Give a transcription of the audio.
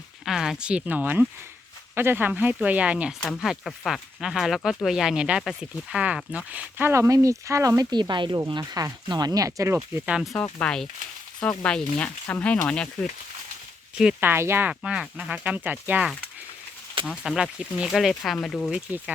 ฉีดหนอน ก็จะทำให้ตัวยาเนี่ยสัมผัสกับฝักนะคะ แล้วก็ตัวยาเนี่ยได้ประสิทธิภาพเนาะถ้าเราไม่ตีใบลงอะค่ะหนอนเนี่ยจะหลบอยู่ตามซอกใบ ซอกใบอย่างเงี้ยทำให้หนอนเนี่ยคือตายยากมากนะคะกำจัดยาก เนาะสำหรับคลิปนี้ก็เลยพามาดูวิธีการ